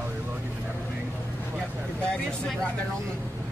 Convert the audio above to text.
Your luggage and everything. Yep, your bags are sitting right there on the.